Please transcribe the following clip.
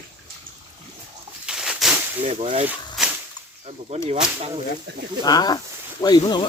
เนี่ย พอได้ ผมว่านี่วัดตังค์เลย ไว้มึงเอา